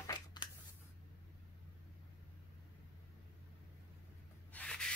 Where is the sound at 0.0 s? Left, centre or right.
Centre.